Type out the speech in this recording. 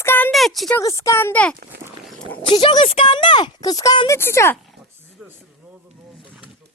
Kıskandı. Çiço kıskandı. Çiço kıskandı. Kıskandı Çiço. Bak sizi de ısırır, ne olur ne olmaz.